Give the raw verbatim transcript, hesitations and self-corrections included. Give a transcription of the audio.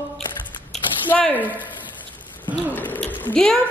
Like, give.